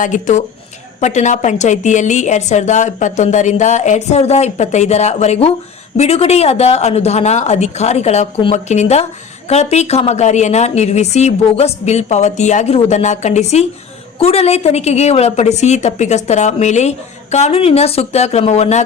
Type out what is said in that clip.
ಆಗಿತ್ತು. ಪಟ್ಟಣ ಪಂಚಾಯಿತಿಯಲ್ಲಿ 2021ರಿಂದ 2025ರವರೆಗೂ ಬಿಡುಗಡೆಯಾದ ಅನುದಾನ ಅಧಿಕಾರಿಗಳ ಕುಮ್ಮಕ್ಕಿನಿಂದ ಕಳಪೆ ಕಾಮಗಾರಿಯನ್ನ ನಿರ್ವಹಿಸಿ ಬೋಗಸ್ ಬಿಲ್ ಪಾವತಿಯಾಗಿರುವುದನ್ನು ಖಂಡಿಸಿ ಕೂಡಲೇ ತನಿಖೆಗೆ ಒಳಪಡಿಸಿ ತಪ್ಪಿತಸ್ಥರ ಮೇಲೆ ಕಾನೂನಿನ ಸೂಕ್ತ ಕ್ರಮವನ್ನು.